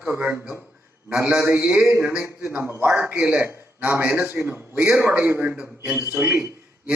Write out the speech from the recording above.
வேண்டும். நல்லதையே நினைத்து நம்ம வாழ்க்கையில நாம என்ன செய்யணும்? உயர்வடைய வேண்டும் என்று சொல்லி.